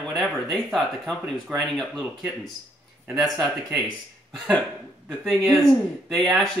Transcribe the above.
Whatever. They thought the company was grinding up little kittens, and that's not the case. The thing is, they actually